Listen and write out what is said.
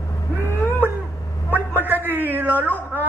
มันจะดีเหรอลูกฮะ